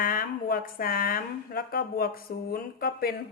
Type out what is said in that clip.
3บวก3แล้วก็บวก0ก็เป็น